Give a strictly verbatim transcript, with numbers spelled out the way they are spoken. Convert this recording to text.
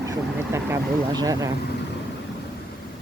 Щоб не така була жара.